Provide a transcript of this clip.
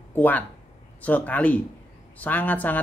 Kuat sekali, sangat-sangat.